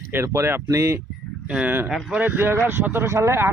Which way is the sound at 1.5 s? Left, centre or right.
Centre.